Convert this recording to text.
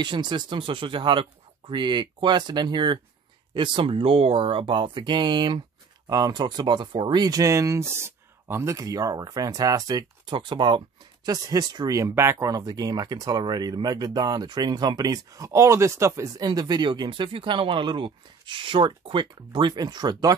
System, so it shows you how to create quests, and then here is some lore about the game. Talks about the four regions. Look at the artwork, fantastic. Talks about just history and background of the game. I can tell already. The Megalodon, the trading companies, all of this stuff is in the video game. So if you kind of want a little short, quick, brief introduction.